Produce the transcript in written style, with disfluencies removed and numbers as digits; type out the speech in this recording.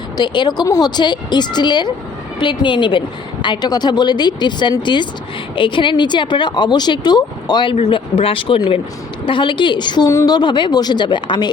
তো এরকম হচ্ছে স্টিলের প্লেট নিয়ে নেবেন। আরেকটা কথা বলে দিই, tips and tricks, এখানে নিচে আপনারা অবশ্যই একটু অয়েল ব্রাশ করে নেবেন, তাহলে কি সুন্দরভাবে বসে যাবে। আমি।